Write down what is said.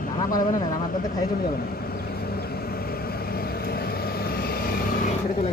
রানা পারবে না, রানার দাঁতে খাইয়ে চলে যাবে না, ছেড়ে চলে।